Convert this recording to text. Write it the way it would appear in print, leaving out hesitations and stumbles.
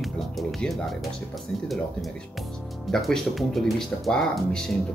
Implantologia e dare ai vostri pazienti delle ottime risposte. Da questo punto di vista qua mi sento